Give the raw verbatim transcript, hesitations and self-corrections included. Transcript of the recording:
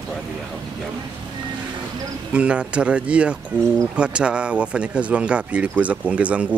Kwa ajili ya hao vijana. Mnatarajia kupata wafanyakazi wangapi ili kuweza kuongeza nguvu?